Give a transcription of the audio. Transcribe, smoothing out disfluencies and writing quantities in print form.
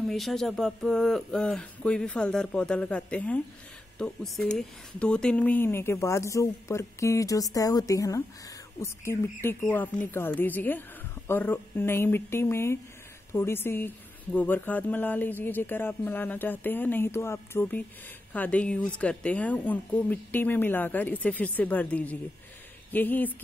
हमेशा जब आप कोई भी फलदार पौधा लगाते हैं तो उसे 2-3 महीने के बाद जो ऊपर की जो सतह होती है ना, उसकी मिट्टी को आप निकाल दीजिए और नई मिट्टी में थोड़ी सी गोबर खाद मिला लीजिए जेकर आप मिलाना चाहते हैं, नहीं तो आप जो भी खादें यूज़ करते हैं उनको मिट्टी में मिलाकर इसे फिर से भर दीजिए। यही इसकी।